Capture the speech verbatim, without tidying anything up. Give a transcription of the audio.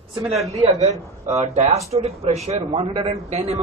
Similarly अगर diastolic pressure एक सौ दस.